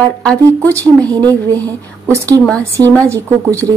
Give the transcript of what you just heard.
और अभी कुछ ही महीने हुए हैं उसकी माँ सीमा जी को गुजरे।